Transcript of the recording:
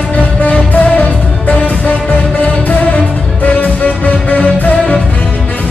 (no speech)